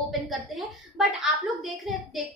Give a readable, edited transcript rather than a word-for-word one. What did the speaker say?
Open करते हैं। But आप लोग देख।